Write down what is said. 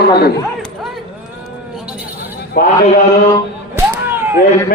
ఉన్నది. పాండు గారు. వేదిక.